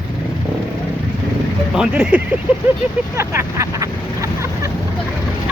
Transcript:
Boundary.